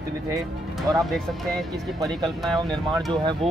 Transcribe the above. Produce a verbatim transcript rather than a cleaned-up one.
भी थे। और आप देख सकते हैं कि इसकी परिकल्पना एवं निर्माण जो है वो।